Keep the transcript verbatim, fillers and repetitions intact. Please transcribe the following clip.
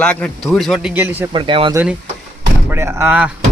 લાખ ધૂળ ચોંટી ગયેલી છે, પણ કાંઈ વાંધો નહીં. આપણે આ.